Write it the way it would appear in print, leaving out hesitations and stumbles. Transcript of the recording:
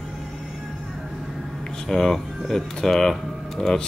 So that's